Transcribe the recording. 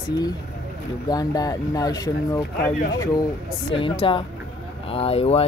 Uganda National Cultural Center, ewa.